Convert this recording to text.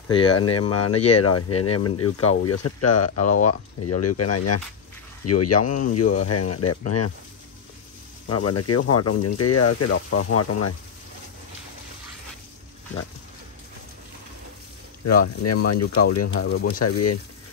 Thì anh em nó về rồi thì anh em mình yêu cầu do thích alo á thì giao lưu cây này nha, vừa giống vừa hàng đẹp nữa ha. Đó, bạn đã kéo hoa trong những cái đọt hoa trong này. Đấy. Rồi anh em nhu cầu liên hệ với Bonsai VN.